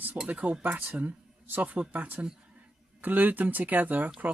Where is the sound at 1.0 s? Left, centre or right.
Right.